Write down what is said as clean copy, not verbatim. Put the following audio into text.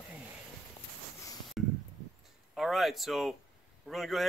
All right, so we're going to go ahead.